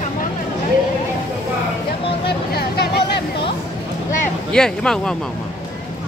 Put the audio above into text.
Iya, ya, mau, mau, mau, mau.